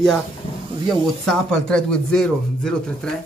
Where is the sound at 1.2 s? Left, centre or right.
Centre.